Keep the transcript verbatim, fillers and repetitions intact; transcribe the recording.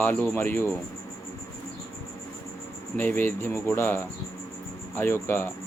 పాలు మరియు నైవేద్యము కూడా ఆ యొక్క.